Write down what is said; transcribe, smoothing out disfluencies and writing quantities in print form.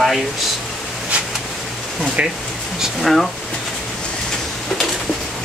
Pliers. Okay, so now.